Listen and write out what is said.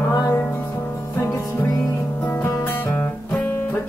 Think it's me. But